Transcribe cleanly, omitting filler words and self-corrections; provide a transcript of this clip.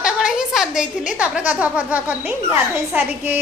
ବେଳେ ହିଁ ସାରି ଦେଇଥିଲି। ତାପରେ ଗାଧୁଆ ପାଧୁଆ କଲି। ଗାଧେଇ ସାରିକି।